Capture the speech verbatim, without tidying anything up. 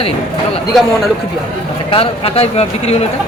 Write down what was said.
দীঘা মোহনা লক্ষ্মীপ্রিয়া। আচ্ছা, কার কাটায় বিক্রি হলো এটা?